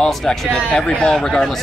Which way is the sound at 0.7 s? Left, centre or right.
Left.